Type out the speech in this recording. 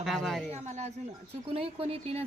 आभारी. आम्हाला अजून चुकूनही कोणी 3.